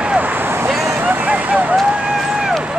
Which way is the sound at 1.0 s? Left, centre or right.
Right.